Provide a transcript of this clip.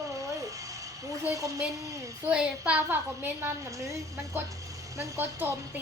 เลย ผู้ช่วยคอมเมนต์ช่วยฝากคอมเมนต์มามันกดโจมตี